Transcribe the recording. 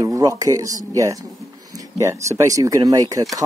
Rockets, yeah. So basically we're going to make a